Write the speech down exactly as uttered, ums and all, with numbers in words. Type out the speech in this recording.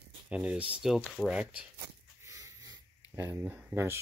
And it is still correct. And I'm gonna